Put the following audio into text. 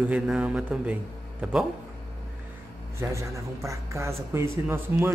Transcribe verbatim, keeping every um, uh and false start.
O Renan ama também, tá bom? Já já nós vamos pra casa conhecer nosso.